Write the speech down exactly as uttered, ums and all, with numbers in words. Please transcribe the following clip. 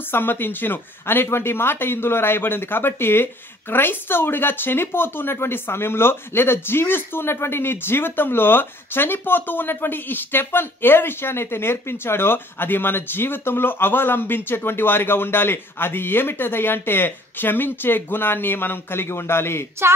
సమ్మతించెను అనేటువంటి మాట ఇందులో రాయబడింది. కాబట్టి క్రైస్తవుడిగా చనిపోతున్నటువంటి సమయంలో లేదా జీవిస్తున్నటువంటి నీ జీవితంలో చనిపోతూ ఉన్నటువంటి ఈ స్టెఫన్ ఏ విషయాన్ని అయితే నేర్పించాడో అది మన జీవితంలో అవలంబించేటువంటి వారిగా ఉండాలి. అది ఏమిటది అంటే క్షమించే గుణాన్ని మనం కలిగి ఉండాలి.